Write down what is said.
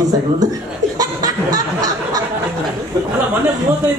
ಅಲ್ಲ, ಮೊನ್ನೆ 35.